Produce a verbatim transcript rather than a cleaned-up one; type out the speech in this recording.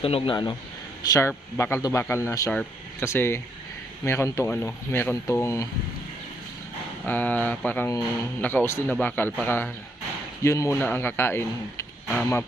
Tunog na ano, sharp, bakal to bakal na sharp, kasi meron tong ano, meron tong uh, parang nakausli na bakal para yun muna ang kakain, uh,